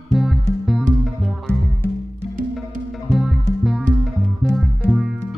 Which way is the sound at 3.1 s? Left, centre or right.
Centre.